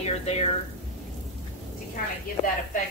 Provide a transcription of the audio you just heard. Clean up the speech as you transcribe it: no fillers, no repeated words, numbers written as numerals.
There to kind of give that effect.